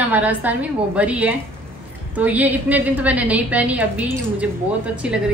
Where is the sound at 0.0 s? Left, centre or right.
Centre.